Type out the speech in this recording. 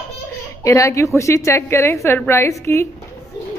इरा की खुशी चेक करें सरप्राइज की।